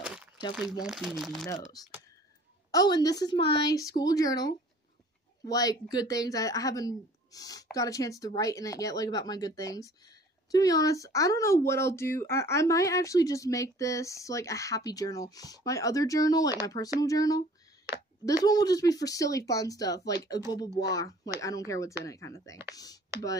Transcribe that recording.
Definitely won't be needing those. Oh, and this is my school journal. Like, good things. I haven't got a chance to write in it yet, like, about my good things. To be honest, I don't know what I'll do. I might actually just make this, like, a happy journal. My other journal, like, my personal journal, this one will just be for silly fun stuff, like, blah, blah, blah. Like, I don't care what's in it kind of thing. But